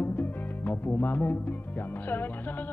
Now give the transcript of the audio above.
Mo fuma mucha marihuana.